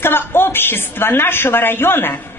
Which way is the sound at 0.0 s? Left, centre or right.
Left.